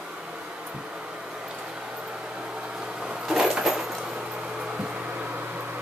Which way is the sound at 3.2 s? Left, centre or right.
Centre.